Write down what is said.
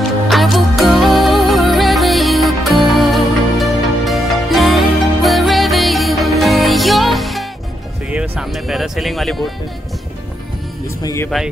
I will go wherever you go, lay wherever you lay your head. तो ये सामने parasailing वाली boat है जिसमें ये भाई।